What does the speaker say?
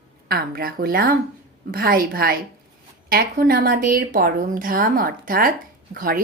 আমরা হলাম ভাই ভাই। এখন আমাদের পরমধাম অর্থাৎ ঘরে।